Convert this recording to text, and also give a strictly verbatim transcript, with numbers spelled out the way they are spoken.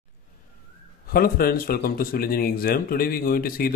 Hello friends, welcome to Civil Engineering Exam. Today we are going to see the